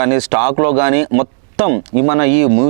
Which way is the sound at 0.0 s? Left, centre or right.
Right.